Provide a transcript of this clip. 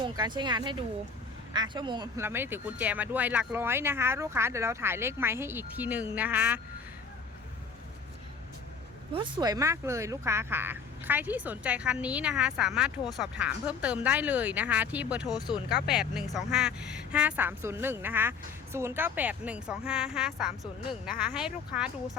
โมงการใช้งานให้ดูอ่ะชั่วโมงเราไม่ได้ถือกุญแจมาด้วยหลักร้อยนะคะ ลูกค้าเดี๋ยวเราถ่ายเลขไมล์ให้อีกทีหนึ่งนะคะ รถสวยมากเลยลูกค้าค่ะ ใครที่สนใจคันนี้นะคะ สามารถโทรสอบถามเพิ่มเติมได้เลยนะคะ ที่เบอร์โทร 0981255301 นะคะ 0981255301 นะคะ ให้ลูกค้าดู